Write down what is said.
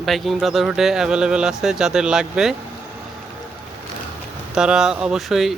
Viking ব্রাদারহুডে available আছে, যাদের লাগবে তারা অবশ্যই।